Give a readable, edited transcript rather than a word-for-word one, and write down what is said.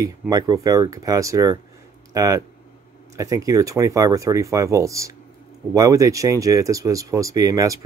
microfarad capacitor at, I think, either 25 or 35 volts. Why would they change it if this was supposed to be a mass